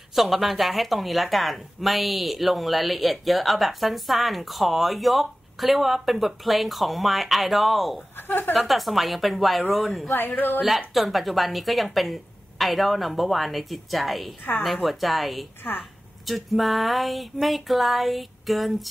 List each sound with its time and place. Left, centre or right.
0.1 s speech: centre
8.2 s a woman's voice: left
8.5 s speech: centre
10.0 s speech: left
10.9 s speech: centre
15.7 s speech: left
16.3 s speech: centre